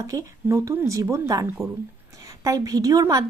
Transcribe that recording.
নতুন জীবন দান করুন। তাই ভিডিওর মাধ্যমে।